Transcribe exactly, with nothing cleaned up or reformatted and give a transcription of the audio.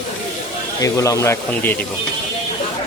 এগুলো আমরা এখন দিয়ে দিব।